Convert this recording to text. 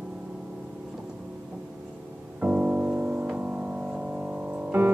(no speech)